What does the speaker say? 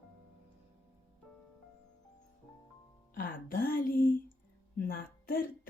А далі натерти.